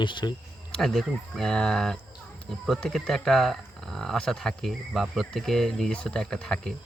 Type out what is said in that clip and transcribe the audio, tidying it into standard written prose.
নিশ্চয়ই। হ্যাঁ, দেখুন, প্রত্যেকের তো একটা আশা থাকে বা প্রত্যেকের নিজস্বতা একটা থাকে।